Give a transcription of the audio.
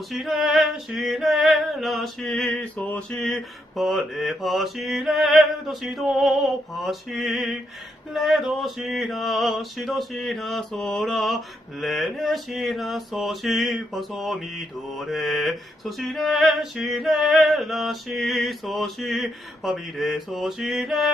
シレシレラシソシファレファシレドシドファシレドシラシドシラソラレレシラソシファソミドレソシレシレラシソシファミレソシレ。